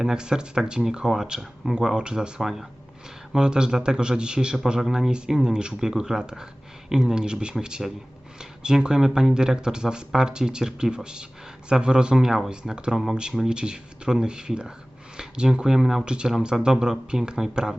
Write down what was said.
Jednak serce tak dziwnie kołacze, mgła oczy zasłania. Może też dlatego, że dzisiejsze pożegnanie jest inne niż w ubiegłych latach, inne niż byśmy chcieli. Dziękujemy pani dyrektor za wsparcie i cierpliwość, za wyrozumiałość, na którą mogliśmy liczyć w trudnych chwilach. Dziękujemy nauczycielom za dobro, piękno i prawdę.